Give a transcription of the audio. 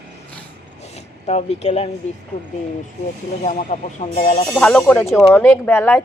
তাও বিকেলে আমি বিস্কুট দিই, শুয়েছিল জামা কাপড় সন্ধ্যাবেলা। ভালো করেছে, অনেক বেলায়।